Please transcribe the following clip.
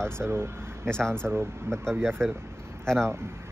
Sir हो, निशान sir हो, मतलब या फिर है ना।